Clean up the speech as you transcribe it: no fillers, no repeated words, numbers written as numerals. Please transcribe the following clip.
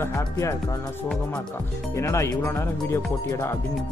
ஹாப்பியாக இருக்கா இல்லை சோகமாக இருக்கா, என்னடா இவ்வளோ நேரம் வீடியோ போட்டியடா அப்படின்னு.